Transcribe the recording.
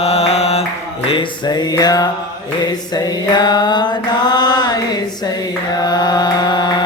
యేసయ్యా, యేసయ్యా, నా యేసయ్యా.